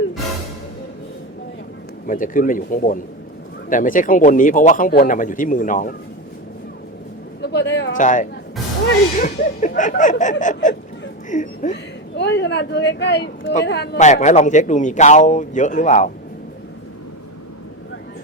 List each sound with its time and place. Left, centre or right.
2.0 s speech: left
7.4 s a man's voice: left